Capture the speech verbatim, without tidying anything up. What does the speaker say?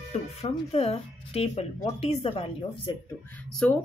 two. From the table, what is the value of Z two? So